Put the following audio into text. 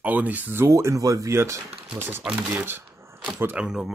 Auch nicht so involviert, was das angeht. Ich wollte es einfach nur